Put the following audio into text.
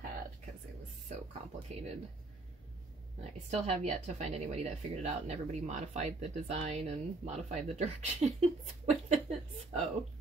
Hat because it was so complicated. And I still have yet to find anybody that figured it out, and everybody modified the design and modified the directions with it, so.